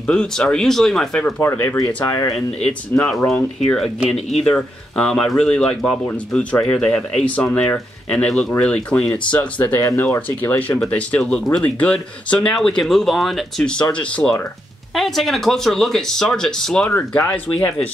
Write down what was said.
Boots are usually my favorite part of every attire, and it's not wrong here again either. I really like Bob Orton's boots right here. They have Ace on there, and they look really clean. It sucks that they have no articulation, but they still look really good. So now we can move on to Sergeant Slaughter. And taking a closer look at Sergeant Slaughter, guys, we have his